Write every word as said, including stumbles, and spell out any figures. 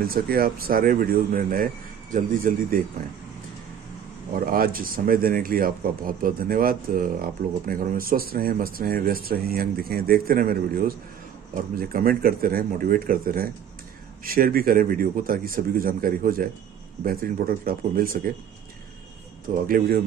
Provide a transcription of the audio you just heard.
मिल सके, आप सारे वीडियोस मेरे नए जल्दी जल्दी देख पाएँ। और आज समय देने के लिए आपका बहुत बहुत धन्यवाद। आप लोग अपने घरों में स्वस्थ रहें, मस्त रहें, व्यस्त रहें, यंग दिखें, देखते रहें मेरे वीडियोस और मुझे कमेंट करते रहें, मोटिवेट करते रहें, शेयर भी करें वीडियो को ताकि सभी को जानकारी हो जाए, बेहतरीन प्रोडक्ट आपको मिल सके। तो अगले वीडियो।